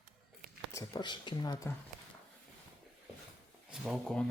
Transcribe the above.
Це перша кімната з балконом.